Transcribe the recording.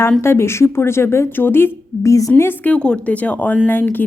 দামটা বেশি পড়ে যাবে। যদি বিজনেস কেউ করতে চাও অনলাইন।